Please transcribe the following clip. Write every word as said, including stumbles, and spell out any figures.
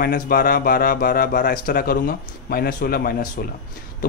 Minus बारह बारह बारह बारह इस तरह करूँगा, माइनस सोलह माइनस सोलह। तो।